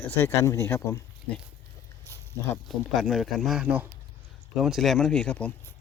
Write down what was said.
ใส่กันไว้นี่ครับผมนี่ นะครับ ผมกันไว้กันมาเนาะ เพื่อมันสิแลมันพี่ครับผม